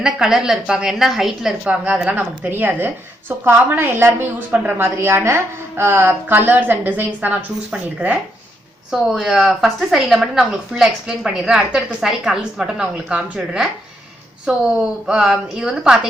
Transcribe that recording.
என்ன கலர்ல இருப்பாங்க, என்ன ஹைட்ல இருப்பாங்க, அதெல்லாம் நமக்கு தெரியாது. ஸோ காமனாக எல்லாருமே யூஸ் பண்ற மாதிரியான colours and designs தான் நான் சூஸ் பண்ணியிருக்கிறேன். ஸோ ஃபர்ஸ்ட் சாரியில் மட்டும் நான் உங்களுக்கு ஃபுல்லாக எக்ஸ்பிளைன் பண்ணிடுறேன். அடுத்தடுத்த சாரி கலர்ஸ் மட்டும் நான் உங்களுக்கு காமிச்சிடுறேன். ஸோ இது வந்து பார்த்தீங்க.